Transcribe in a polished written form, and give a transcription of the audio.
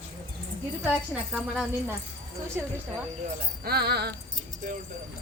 గిరి ప్రదక్షిణ అక్క మనం నిన్న చూసారు, చూసావా?